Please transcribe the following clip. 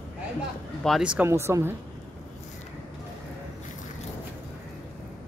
बारिश का मौसम है।